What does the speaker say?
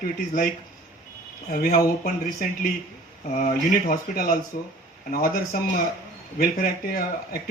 Activities like we have opened recently unit hospital also and other some welfare activities.